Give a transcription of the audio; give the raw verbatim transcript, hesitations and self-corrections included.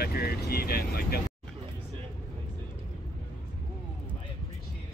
Record heat and like.